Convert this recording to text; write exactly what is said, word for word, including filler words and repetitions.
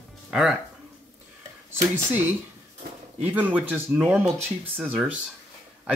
All right. So you see, even with just normal cheap scissors, I